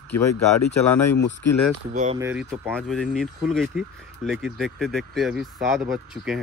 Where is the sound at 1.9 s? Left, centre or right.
Right.